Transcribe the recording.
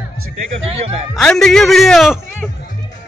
Should take a video, man. I'm taking a video.